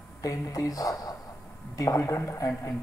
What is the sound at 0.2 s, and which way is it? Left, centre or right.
Speech, left.